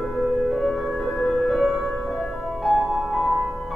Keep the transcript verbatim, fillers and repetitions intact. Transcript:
(no speech)